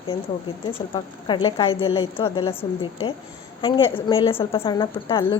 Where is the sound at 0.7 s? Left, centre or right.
Centre.